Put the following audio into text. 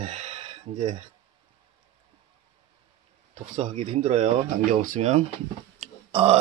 이제 독서하기도 힘들어요. 안경 없으면.